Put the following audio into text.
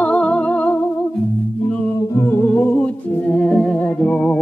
누구 죄로.